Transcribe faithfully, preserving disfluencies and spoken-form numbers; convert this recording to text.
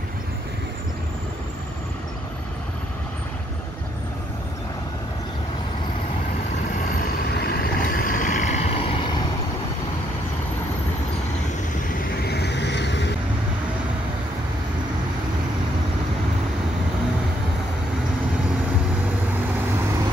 (no speech)